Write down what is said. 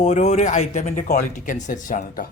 ഓരോരോ ഐറ്റമിന്റെ ക്വാളിറ്റിക്ക് അനുസരിച്ചാണ് കേട്ടോ.